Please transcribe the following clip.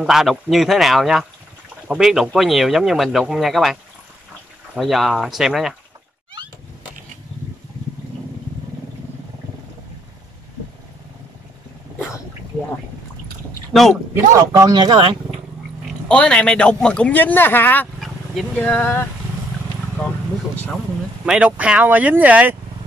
Ta đục như thế nào nha. Không biết đục có nhiều giống như mình đục không nha các bạn. Bây giờ xem đó nha. Đục dính một con nha các bạn. Ôi cái này mày đục mà cũng dính á hả? Dính chứ. Con không biết còn sống không nữa. Mày đục hào mà dính vậy?